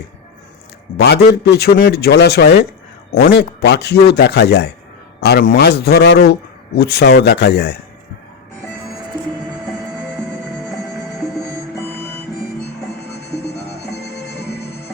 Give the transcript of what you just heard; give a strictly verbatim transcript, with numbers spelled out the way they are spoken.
বাঁধের পেছনের জলাশয়ে অনেক পাখিও দেখা যায় আর মাছ ধরারও উৎসাহ দেখা যায়।